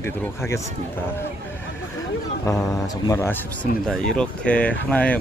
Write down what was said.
드리도록 하겠습니다. 아, 정말 아쉽습니다. 이렇게 하나의